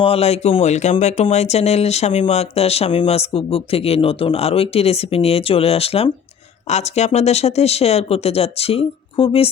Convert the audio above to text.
আলাইকুম, welcome back to my channel Shamima Akter Shamima's cookbook থেকে নতুন আরও একটি রেসিপি নিয়ে চলে আসলাম। আজকে আপনাদের সাথে শেয়ার করতে যাচ্ছি খুবই